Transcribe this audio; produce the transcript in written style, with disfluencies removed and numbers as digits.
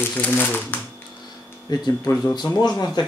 Замороженные. Этим пользоваться можно. Так.